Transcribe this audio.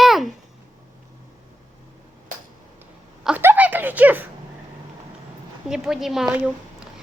А хто виключив? Не понимаю.